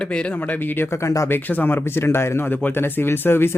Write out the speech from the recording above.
പേര് നമ്മുടെ വീഡിയോ ഒക്കെ കണ്ട് അപേക്ഷ സമർപ്പിച്ചിട്ടുണ്ടായിരുന്നു. അതുപോലെ തന്നെ സിവിൽ സർവീസ്.